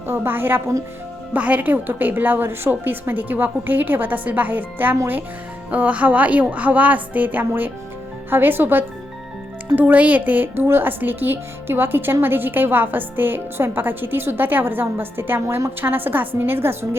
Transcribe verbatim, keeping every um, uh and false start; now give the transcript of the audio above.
बाहेर आपण बाहेर ठेवतो टेबलावर, शोपीसमध्ये किंवा कुठेही ठेवत असेल बाहेर, त्यामुळे हवा येऊ हवा असते, त्यामुळे हवेसोबत धूळही येते. धूळ असली की किंवा किचनमध्ये जी काही वाफ असते स्वयंपाकाची तीसुद्धा त्यावर जाऊन बसते. त्यामुळे मग छान असं घासणीनेच घासून.